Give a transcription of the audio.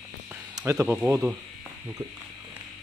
Это по поводу. Ну-ка.